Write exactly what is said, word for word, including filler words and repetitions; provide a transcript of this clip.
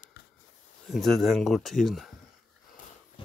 Inte den går till.